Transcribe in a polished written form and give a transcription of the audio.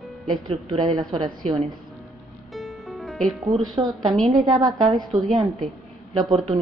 La estructura de las oraciones. El curso también le daba a cada estudiante la oportunidad.